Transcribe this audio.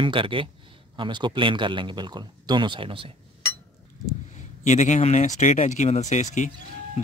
करके हम इसको प्लेन कर लेंगे बिल्कुल दोनों साइडों से। ये देखें, हमने स्ट्रेट एज की मदद से इसकी।